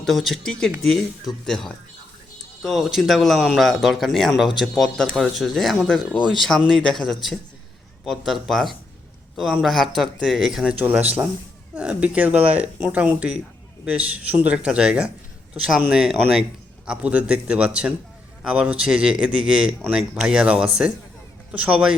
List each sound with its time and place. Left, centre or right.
0.0 s speech: centre
11.0 s a man's voice: right